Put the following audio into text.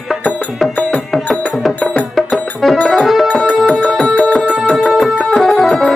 அடிச்சு.